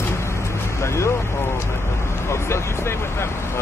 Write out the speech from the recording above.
¿Le ayudo o You stay with them.